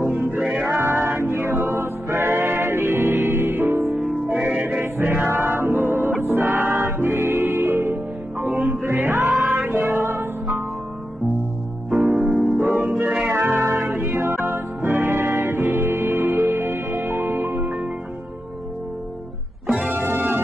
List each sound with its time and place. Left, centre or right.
0.0 s music: right
0.4 s music: centre
0.8 s music: right
3.8 s music: centre
5.0 s music: right
8.4 s music: centre
8.8 s music: right
11.9 s music: centre
12.8 s music: right
19.9 s music: right